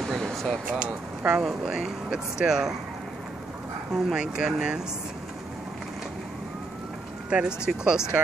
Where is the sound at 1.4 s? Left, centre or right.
Centre.